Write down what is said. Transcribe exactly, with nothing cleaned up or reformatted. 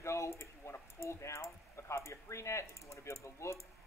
Go if you want to pull down a copy of Freenet, if you want to be able to look.